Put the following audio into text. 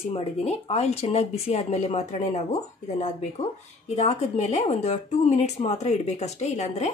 ಬಿಸಿ ಮಾಡಿದ್ದೀನಿ. ಆಯಿಲ್ ಚೆನ್ನಾಗಿ ಬಿಸಿ ಆದಮೇಲೆ ಮಾತ್ರನೇ ನಾವು ಇದನ್ನು ಹಾಕಬೇಕು. ಇದು ಹಾಕಿದ್ಮೇಲೆ ಒಂದು 2 ಮಿನಿಟ್ಸ್ ಮಾತ್ರ ಇಡಬೇಕಷ್ಟೇ, ಇಲ್ಲಾಂದರೆ.